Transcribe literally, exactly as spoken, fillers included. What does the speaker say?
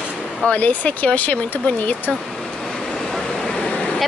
Olha, esse aqui eu achei muito bonito. É